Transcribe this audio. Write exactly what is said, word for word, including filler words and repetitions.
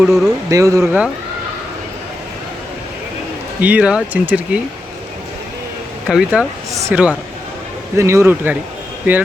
ಗೂಡೂರು, ದೇವದುರ್ಗ, ಈರಾ, ಚಿಂಚಿರ್ಕಿ, ಕವಿತಾ, ಸಿರವಾರ. ಇದು new root ಗಾಡಿ. ಇವೆರಡು.